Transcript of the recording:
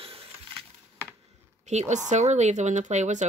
Pete was so relieved when the play was